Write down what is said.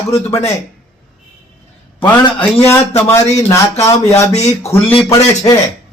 જાગૃત બને. પણ અહીંયા તમારી નાકામયાબી ખુલ્લી પડે છે.